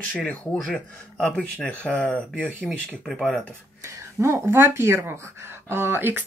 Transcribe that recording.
Или хуже обычных биохимических препаратов? Ну, во-первых,